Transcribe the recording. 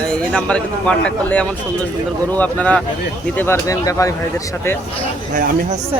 এই নাম্বারে কিন্তু কন্ট্যাক্ট করলে এমন সুন্দর সুন্দর গরু আপনারা নিতে পারবেন ব্যাপারী ভাইদের সাথে। ভাই, আমি হচ্ছে।